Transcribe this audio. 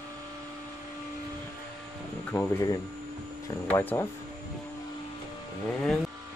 Come over here and turn the lights off. And